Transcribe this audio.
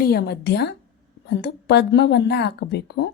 ಮಧ್ಯ ಒಂದು ಪದ್ಮವನ್ನು ಹಾಕಬೇಕು.